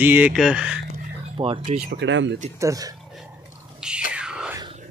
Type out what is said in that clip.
जी एक पार्ट्रिज पकड़ा है हमने, तितर।